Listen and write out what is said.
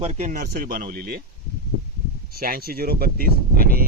सुपरकेन nursery बनवलेली आहे 86032 आणि.